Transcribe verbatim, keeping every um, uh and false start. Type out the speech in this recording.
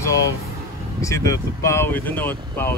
Of you see the, the power, we don't know what power.